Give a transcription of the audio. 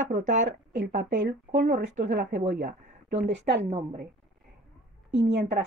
A frotar el papel con los restos de la cebolla, donde está el nombre. Y mientras